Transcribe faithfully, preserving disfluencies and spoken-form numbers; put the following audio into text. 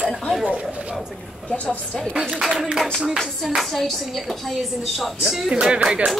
And I will get off stage. Would you gentlemen want to move to center stage so we can get the players in the shot too? Very, very good.